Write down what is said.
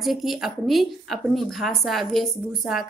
की अपनी अपनी भाषा, वेशभूषा।